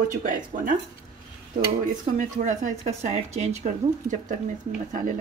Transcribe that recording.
हो चुका है इसको ना, तो इसको मैं थोड़ा सा इसका साइड चेंज कर दूं जब तक मैं इसमें मसाले।